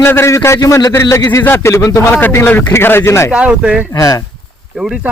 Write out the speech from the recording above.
जरी विकायची म्हणलं तरी लगेच ही जातील, पण तुम्हाला कटिंगला विक्री करायची नाही. काय होतंय, एवढी.